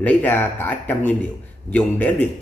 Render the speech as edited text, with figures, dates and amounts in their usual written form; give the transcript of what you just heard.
Lấy ra cả trăm nguyên liệu dùng để luyện.